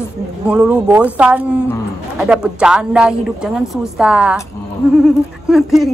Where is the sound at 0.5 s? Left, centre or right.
Centre.